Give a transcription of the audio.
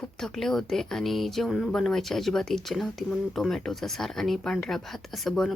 खूप थकले होते आणि जेवण बनवायची अजिबात इच्छा नव्हती, म्हणून टोमॅटोचा सार आणि पांढरा भात असं बनवलं.